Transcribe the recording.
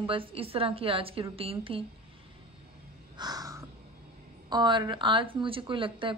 बस इस तरह की आज की रूटीन थी। और आज मुझे कोई लगता है।